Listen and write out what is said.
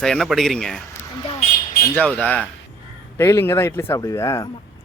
Sir என்ன படிக்கிறீங்க? அஞ்சாவதா? Daily இங்கே தான் இட்லி சாப்பிடுவியா?